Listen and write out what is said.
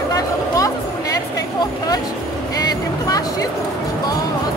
Dando voz às mulheres, que é importante. Tem muito machismo no futebol, as